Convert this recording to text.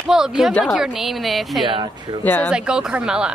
Well, you have your name in the thing. Yeah, true. So it's like, go Carmela.